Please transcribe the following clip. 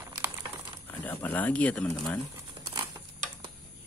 Ada apa lagi ya teman-teman?